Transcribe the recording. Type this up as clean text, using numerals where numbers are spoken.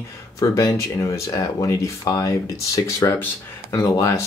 for a bench, and it was at 185, did 6 reps. And the last